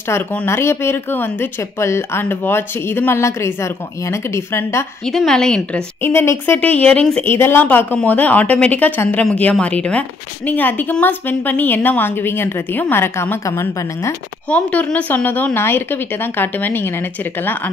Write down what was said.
இருக்கும். நிறைய பேருக்கு வந்து செப்பல் அண்ட் வாட்ச் இது மாதிரிலாம் க்ரேஸாக இருக்கும். எனக்கு டிஃப்ரெண்ட்டாக இது மேலே இன்ட்ரெஸ்ட். இந்த neck set, earrings இதெல்லாம் பார்க்கும்போது ஆட்டோமேட்டிக்காக சந்திரமுகியாக மாறிடுவேன். நீங்கள் அதிகமாக ஸ்பெண்ட் பண்ணி என்ன வாங்குவீங்கன்றதையும் மறக்காமல் கமெண்ட் பண்ணுங்கள். ஹோம் டூர்னு சொன்னதும் நான் இருக்க வீட்டை தான் காட்டுவேன்னு நீங்கள் நினச்சிருக்கலாம்.